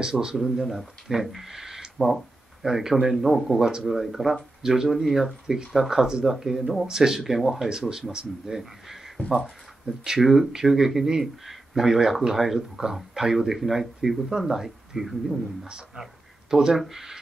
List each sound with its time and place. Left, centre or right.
0.0 s speech: centre
0.6 s speech: centre
8.5 s a sound: centre
10.0 s speech: centre
16.0 s a sound: centre
16.7 s speech: centre